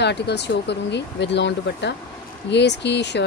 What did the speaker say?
Articles show करूँगी with lawn दुपट्टा। ये इसकी शर्ट।